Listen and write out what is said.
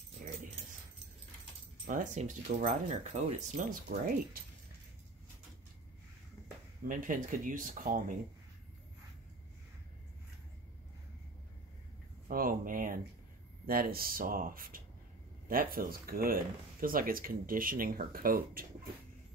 There it is. Well, that seems to go right in her coat. It smells great. Min Pins could use calming. Oh man, that is soft. That feels good. Feels like it's conditioning her coat.